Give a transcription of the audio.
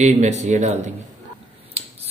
मिर्च ये डाल देंगे।